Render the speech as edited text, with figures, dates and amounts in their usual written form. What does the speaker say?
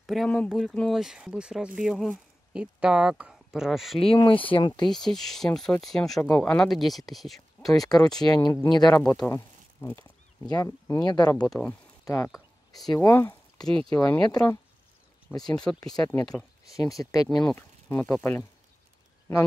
Прямо булькнулась бы с разбегу. Итак, прошли мы 7707 шагов. А надо 10 тысяч. То есть, короче, я не доработала. Вот. Я не доработала. Так, всего 3 километра 850 метров. 75 минут мы топали. Но